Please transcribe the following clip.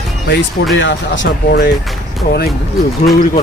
বা এই স্পটে আসার পরে অনেক ঘোরাঘুরি।